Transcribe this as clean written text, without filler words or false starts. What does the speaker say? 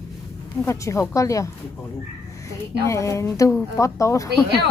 Không có chỉ học có liền. Nè, tu bắt tàu.